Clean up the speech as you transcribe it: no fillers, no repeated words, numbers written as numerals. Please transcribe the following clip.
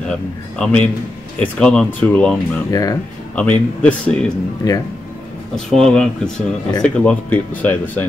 Heaven. I mean, it's gone on too long now. I mean, this season, as far as I'm concerned, I think a lot of people say the same.